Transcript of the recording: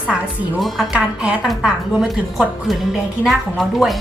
ษาสิว อาการแพ้ต่างๆ รวมไปถึงผดผื่นแดงๆที่หน้าของเราด้วย